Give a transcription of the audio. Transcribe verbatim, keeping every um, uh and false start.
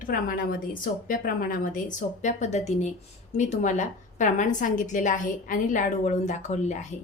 प्रमाणामध्ये, सोप्या प्रमाणामध्ये, सोप्या पद्धतीने मी तुम्हाला प्रमाण सांगितलेलं आहे आणि लाडू वळून दाखवलेले आहे.